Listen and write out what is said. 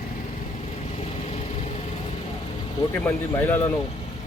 కోటి మంది మహిళలను.